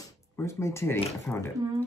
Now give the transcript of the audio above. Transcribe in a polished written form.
Where's my titty? I found it.